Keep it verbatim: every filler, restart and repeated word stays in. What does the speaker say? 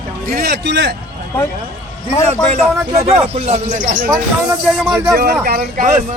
दिली तुला. मला पंचावन्न देजो. पंचावन्न देजो मला द्या. बस.